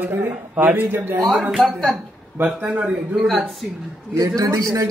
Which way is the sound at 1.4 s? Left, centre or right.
Centre.